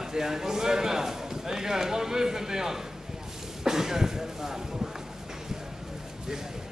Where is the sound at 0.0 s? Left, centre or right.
Centre.